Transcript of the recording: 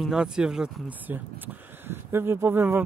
Dominację w lotnictwie. Pewnie powiem wam.